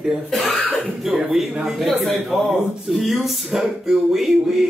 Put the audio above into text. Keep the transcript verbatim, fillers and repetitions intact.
Definitely, The wee wee. You Saint Paul. You suck the wee wee.